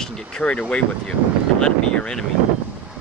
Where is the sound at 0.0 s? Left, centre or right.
Centre.